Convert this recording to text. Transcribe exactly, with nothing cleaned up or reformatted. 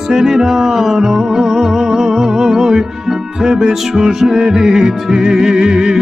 Jeseni ranoj tebe ću ženiti.